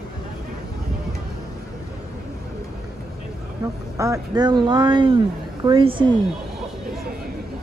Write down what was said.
Look at the line. Crazy.